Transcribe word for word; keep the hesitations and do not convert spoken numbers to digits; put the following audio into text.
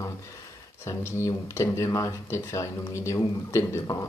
Samedi ou peut-être demain, je vais peut-être faire une autre vidéo, ou peut-être demain.